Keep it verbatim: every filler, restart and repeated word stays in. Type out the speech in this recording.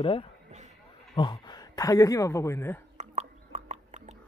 그래? 어, 다 여기만 보고 있네.